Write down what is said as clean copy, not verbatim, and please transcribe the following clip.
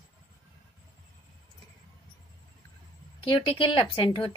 Cuticle absent होती।